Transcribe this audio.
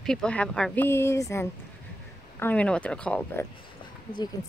People have RVs and I don't even know what they're called, but as you can